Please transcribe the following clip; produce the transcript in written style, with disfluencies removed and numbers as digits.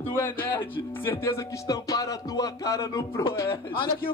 Tu é nerd, certeza que estamparam a tua cara no Proerd. Olha que o